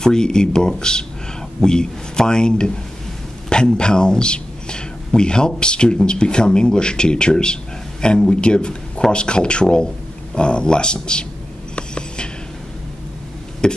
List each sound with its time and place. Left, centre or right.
0.0 s speech: centre
11.7 s writing: left
13.6 s speech: centre